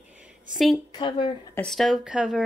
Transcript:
sink cover, a stove cover.